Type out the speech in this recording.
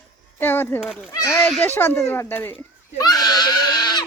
ఎవరిది పడలే. ఏ జశ్వంత్ది పడ్డది.